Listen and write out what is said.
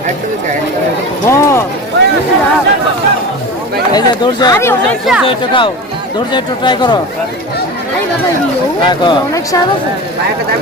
এই যে দুর্জয়, দুর্জয়, দুর্জয়, একটু খাও, দুর্জয়, একটু ট্রাই করো। রাখো। অনেক স্বাদ আছে।